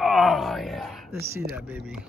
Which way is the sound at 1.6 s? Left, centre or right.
Centre.